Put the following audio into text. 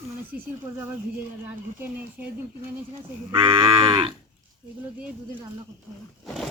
মানে শিশির পড়বে, আবার ভিজে যাবে। আর ঘুটে নেই, সেই দিন কিনে এনেছিলাম সেই ঘুটে, এগুলো দিয়ে দুদিন রান্না করতে হবে।